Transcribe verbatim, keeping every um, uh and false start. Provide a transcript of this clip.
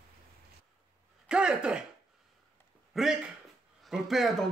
¡Cállate! Rick, golpea a Don.